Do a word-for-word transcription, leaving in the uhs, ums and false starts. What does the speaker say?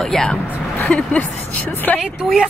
Yeah. This is just like Hey, tú ya.